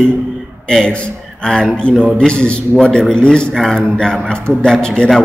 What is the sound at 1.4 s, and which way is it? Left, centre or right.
A man's voice, centre.